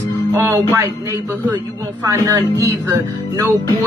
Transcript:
All white neighborhood, you won't find none either. No boy.